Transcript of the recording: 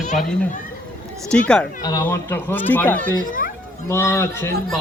পারি না। স্টিকার। আর আমার তখন স্টিকার। বাড়িতে মা আছেন।